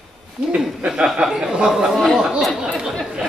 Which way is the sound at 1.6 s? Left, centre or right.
Centre.